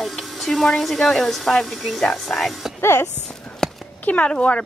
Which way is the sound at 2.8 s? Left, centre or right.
Left.